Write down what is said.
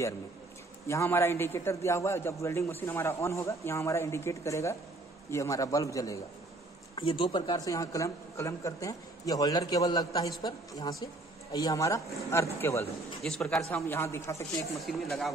में। यहाँ हमारा इंडिकेटर दिया हुआ है, जब वेल्डिंग मशीन हमारा ऑन होगा यहाँ हमारा इंडिकेट करेगा, ये हमारा बल्ब जलेगा। ये दो प्रकार से यहाँ क्लैम्प करते हैं। ये होल्डर केबल लगता है इस पर यहाँ से, ये हमारा अर्थ केबल है। जिस प्रकार से हम यहाँ दिखा सकते हैं एक मशीन में लगा।